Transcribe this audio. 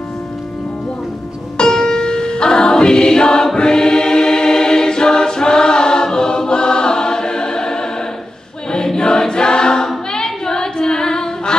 I'll be your bridge, your troubled water. When you're down, When you're down,